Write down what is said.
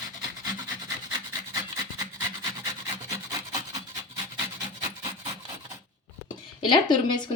ఇలా తురిమేసుకున్న.